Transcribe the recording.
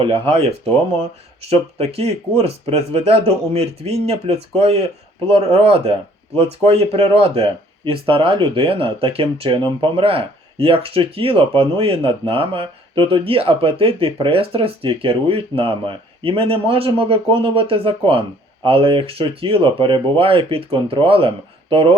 Полягає в тому, що такий курс призведе до умертвіння плотської природи, і стара людина таким чином помре. Якщо тіло панує над нами, то тоді апетит і пристрасті керують нами, і ми не можемо виконувати закон. Але якщо тіло перебуває під контролем, то